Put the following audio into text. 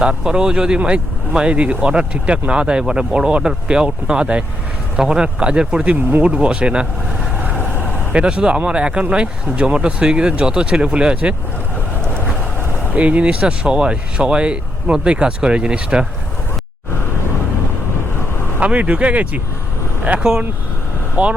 তারপরেও যদি মাইরি অর্ডার ঠিকঠাক না দেয়, মানে বড় order pay out না দেয়, তখন আর কাজের প্রতি মুড বসে না। এটা শুধু আমার একার নয়, জোম্যাটো সুইগিতে যত ছেলেপুলে আছে এই জিনিসটা সবাই সবাই মধ্যেই কাজ করে এই জিনিসটা। আমি ঢুকে গেছি এখন।